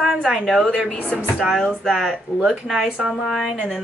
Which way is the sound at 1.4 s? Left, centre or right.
Centre.